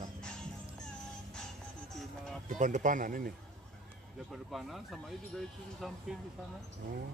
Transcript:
Depan-depanan ini. Depan-depanan sama itu dari sini samping di sana. Oh.